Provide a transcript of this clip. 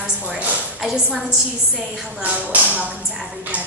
Board. I just wanted to say hello and welcome to everybody.